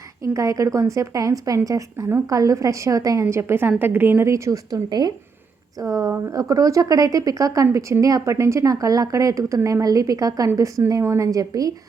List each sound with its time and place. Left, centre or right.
0.2 s a woman's voice: right
5.8 s a woman's voice: right